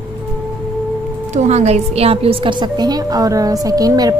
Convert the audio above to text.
तो हाँ गाइस, ये आप यूज़ कर सकते हैं। और सेकेंड मेरे